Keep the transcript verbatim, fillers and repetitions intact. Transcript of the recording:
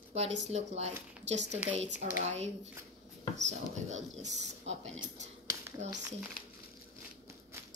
What it look like. Just today it's arrived. So we will just open it. We'll see.